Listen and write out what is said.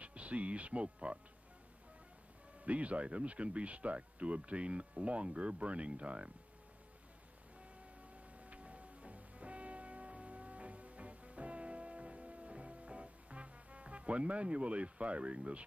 HC smoke pot. These items can be stacked to obtain longer burning time. When manually firing the